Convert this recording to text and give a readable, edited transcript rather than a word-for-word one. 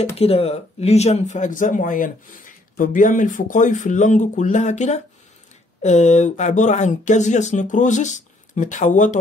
كده lesion في أجزاء معينة، فبيعمل foci في ال lung كلها كده، عبارة عن caseous necrosis متحوطه.